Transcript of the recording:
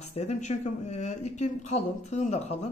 İstedim. Çünkü ipim kalın, tığım da kalın.